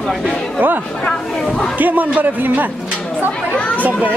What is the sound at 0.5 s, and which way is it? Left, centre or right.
Speech, right.